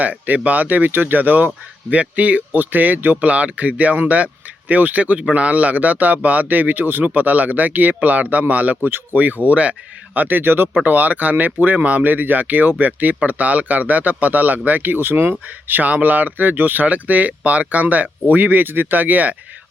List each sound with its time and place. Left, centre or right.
0.0 s a man's voice: right
10.2 s a man's voice: right
10.8 s a man's voice: right